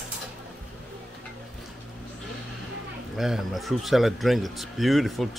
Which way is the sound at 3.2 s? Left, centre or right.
Centre.